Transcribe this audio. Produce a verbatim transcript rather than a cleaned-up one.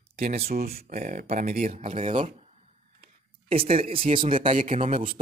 Tiene sus, eh, para medir alrededor. Este sí es un detalle que no me gustó.